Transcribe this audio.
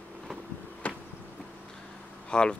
Half.